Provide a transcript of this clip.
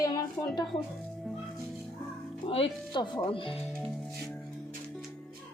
আমার ফোনটা, এই তো ফোন।